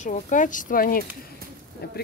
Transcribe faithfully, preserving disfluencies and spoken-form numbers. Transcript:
Хорошего качества они.